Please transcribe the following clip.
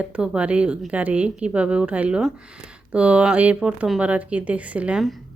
এত ভারী গাড়ি কিভাবে উঠাইলো, তো এই প্রথমবার আর কি দেখছিলাম।